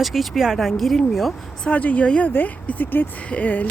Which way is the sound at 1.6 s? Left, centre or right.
Left.